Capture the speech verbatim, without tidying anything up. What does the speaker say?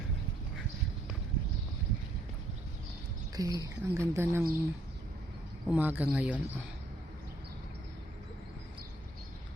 Okay, ang ganda ng umaga ngayon. Oh.